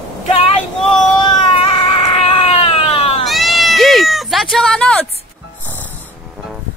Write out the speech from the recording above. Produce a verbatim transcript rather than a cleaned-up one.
Gajmo! Gi, začala noc!